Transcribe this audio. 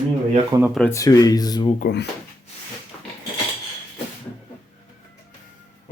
Як воно працює із звуком.